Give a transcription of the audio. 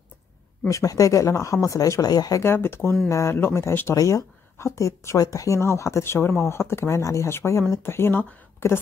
مش محتاجه ان أنا احمص العيش ولا اي حاجة، بتكون لقمة عيش طرية. حطيت شوية طحينه وحطيت الشاورما، وهحط كمان عليها شوية من الطحينه وكده.